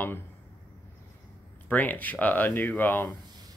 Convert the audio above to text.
branch, a new